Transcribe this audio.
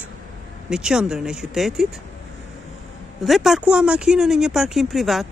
në qendrën e qytetit dhe parkuam makinën në një parkim privat.